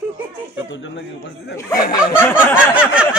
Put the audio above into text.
তো তোর জন্য কি উপস্থিত থাকবো?